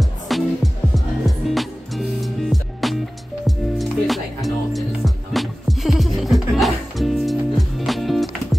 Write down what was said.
Feels like an hotel sometimes.